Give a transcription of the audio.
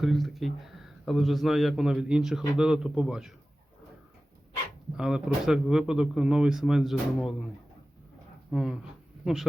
Криль такий, але вже знаю, як вона від інших родила, то побачу. Але про всяк випадок новий самець вже замовлений. О, ну, ще.